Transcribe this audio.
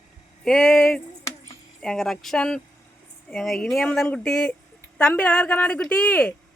ஏ எங்கள் ரக்ஷன், எங்கள் இனியமுதன் குட்டி, தம்பி நல்லா இருக்கானாடி குட்டி?